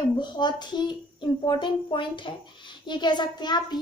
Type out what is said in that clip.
बहुत ही important point है, ये कह सकते हैं आप।